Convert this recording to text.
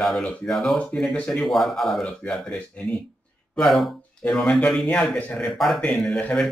La velocidad 2 tiene que ser igual a la velocidad 3 en Y. Claro, el momento lineal que se reparte en el eje